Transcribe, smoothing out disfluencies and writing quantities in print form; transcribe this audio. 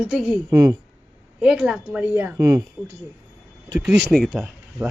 থেকে এক লাফ মারিয়া উঠছে। তুই কৃষ্ণ গীতা।